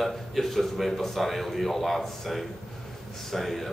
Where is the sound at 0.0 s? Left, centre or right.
Centre.